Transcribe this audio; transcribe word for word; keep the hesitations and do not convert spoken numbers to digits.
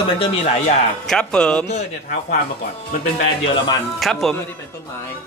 มันก็มีหลายอย่าง ครับผม เกอร์เนี่ยเท้าความมาก่อน มันเป็นแบรนด์เยอรมัน ครับผม ที่เป็นต้นไม้